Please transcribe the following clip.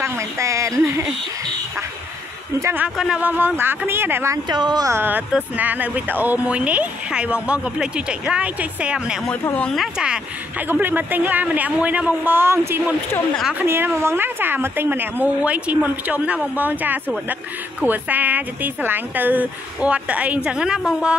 លាំងមែនតែន។ តោះ អញ្ចឹងអរគុណដល់បងបងទាំងអស់គ្នាដែលបានចូលទស្សនានៅវីដេអូមួយនេះ ហើយបងបងកុំភ្លេចជួយចុច like ចុច share ម្នាក់មួយផងបងណាចា។ ហើយកុំភ្លេចមកទិញឡានម្នាក់មួយណាបងបង ជិះមុនភ្ជុំទាំងអស់គ្នាណាបងបងណាចា។ មកទិញម្នាក់មួយជិះមុនភ្ជុំណាបងបងចា ស្រួលដឹកគ្រួសារជាទីស្រឡាញ់ទៅវត្តទៅអីអញ្ចឹងណាបងបង។